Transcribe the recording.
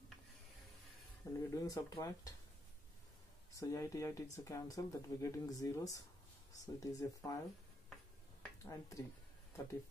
When we are doing subtract, so 8 8 is a cancel, that we getting zeros, so it is a 5 and 3, 35.